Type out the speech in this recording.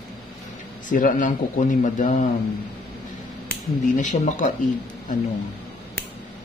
Sira na ang kuko ni Madam. Hindi na siya ano.